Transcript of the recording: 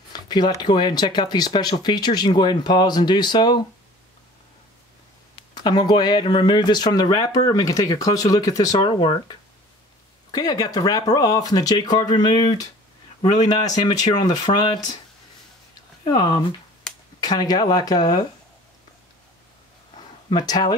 If you'd like to go ahead and check out these special features, you can go ahead and pause and do so. I'm going to go ahead and remove this from the wrapper, and we can take a closer look at this artwork. Okay, I got the wrapper off and the J card removed. Really nice image here on the front. Kind of got like a metallic